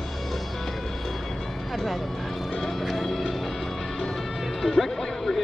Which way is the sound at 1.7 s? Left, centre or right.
Centre.